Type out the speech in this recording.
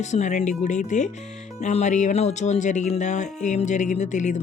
చేస్తున్నారండి గుడి అయితే. మరి ఏమైనా ఉత్సవం జరిగిందా, ఏం జరిగిందో తెలియదు.